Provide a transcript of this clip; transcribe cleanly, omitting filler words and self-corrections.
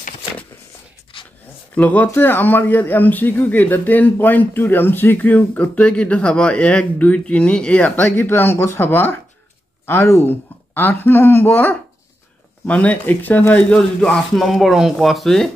লগতে আমাৰ ইয়াত MCQ কেইটা, 10.2ৰ MCQ গোটেইকেইটা চাবা, 1, 2, 3, এই আটাইকেইটা অংক চাবা। আৰু 8 নম্বৰ মানে এক্সাৰচাইজৰ যিটো 8 নম্বৰ অংক আছে।